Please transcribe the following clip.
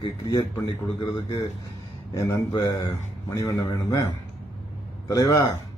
Create பண்ணி கொடுக்கறதுக்கு என் நண்ப மணிவண்ணன் வேணுமே. தலைவா.